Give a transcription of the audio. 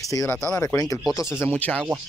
Esté hidratada. Recuerden que el potos es de mucha agua.